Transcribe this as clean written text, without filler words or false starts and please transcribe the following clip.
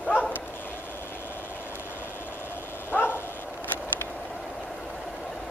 (no speech)